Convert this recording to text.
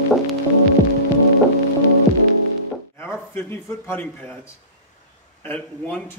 Have our 15-foot putting pads at 1, 2,